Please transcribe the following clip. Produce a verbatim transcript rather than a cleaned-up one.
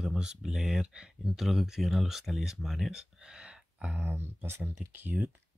Podemos leer Introducción a los talismanes. Um, bastante cute.